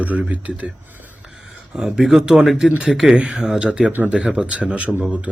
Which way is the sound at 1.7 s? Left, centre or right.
Centre.